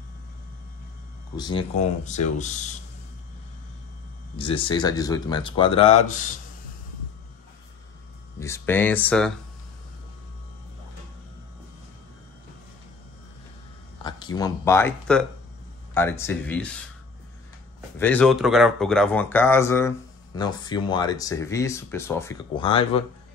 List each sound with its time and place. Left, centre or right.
1.3 s speech: centre
4.4 s speech: centre
8.4 s speech: centre
14.0 s speech: centre
17.9 s speech: centre